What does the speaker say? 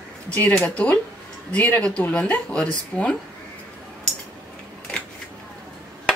ஜீரகத்தூள் வந்து 1 ஸ்பூன்.